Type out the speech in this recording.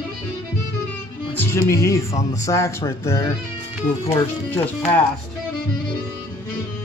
It's Jimmy Heath on the sax right there, who of course just passed.